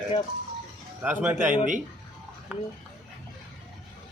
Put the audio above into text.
Last month అయింది.